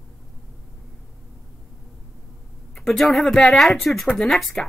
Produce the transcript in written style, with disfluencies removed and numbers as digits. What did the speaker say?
But don't have a bad attitude toward the next guy.